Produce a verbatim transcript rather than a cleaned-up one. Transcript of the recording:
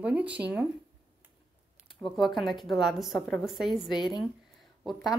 Bonitinho. Vou colocando aqui do lado só pra vocês verem o tamanho.